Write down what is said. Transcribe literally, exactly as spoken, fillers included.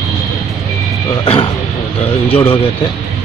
Injured हो गए थे।